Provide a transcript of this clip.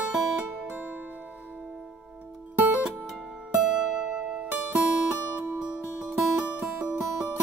(no speech)